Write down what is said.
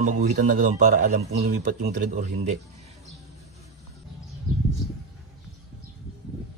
Maguhitan na gano'n para alam kung lumipat yung thread or hindi.